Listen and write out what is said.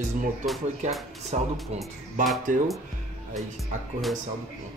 O motor foi que saiu do ponto. Bateu, aí a correia saiu do ponto.